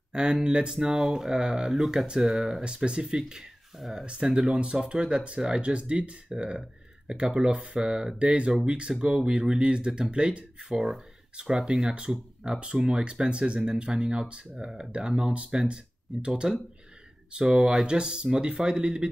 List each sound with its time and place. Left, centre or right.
0.1 s speech: centre
3.7 s speech: centre
4.0 s speech: centre